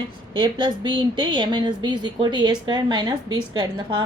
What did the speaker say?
A plus b into a minus b is equal to a square minus b square. இந்த.